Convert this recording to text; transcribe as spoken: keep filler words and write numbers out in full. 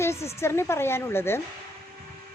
സിസ്റ്ററിന് പറയാനുള്ളത്.